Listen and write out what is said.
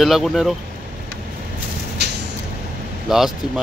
Lagunero. Lástima.